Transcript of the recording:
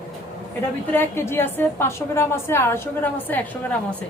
এটা ভিতরে 1 কেজি আছে, 500 গ্রাম আছে, 250 গ্রাম আছে, 100 গ্রাম আছে।